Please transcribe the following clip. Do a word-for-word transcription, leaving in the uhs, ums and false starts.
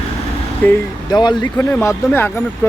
এই দেওয়াল লিখনের মাধ্যমে আগামী।